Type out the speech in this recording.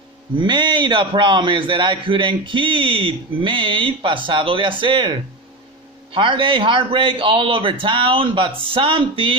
Made a promise that I couldn't keep. Made, pasado de hacer. Heartache, heartbreak all over town, but something.